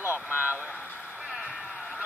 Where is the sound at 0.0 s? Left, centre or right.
Left.